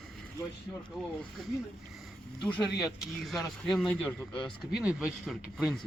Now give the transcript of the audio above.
24 Ловол з кабіни. Дуже рідкі, їх зараз хрен знайдеш. З кабіною 24, в принципі.